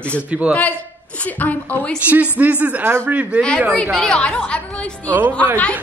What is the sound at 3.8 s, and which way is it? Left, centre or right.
A woman's voice, centre.